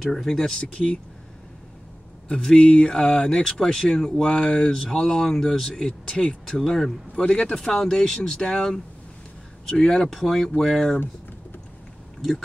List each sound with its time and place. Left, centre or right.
0.0 s speech: centre
0.4 s speech: centre
2.2 s speech: centre
7.6 s speech: centre